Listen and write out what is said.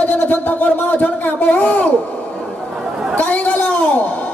ଯେନ୍ ଅଛନ୍, ତାକର ମା ଅଛନ୍ କାଁ? ବହୁ କାହିଁ ଗଲ?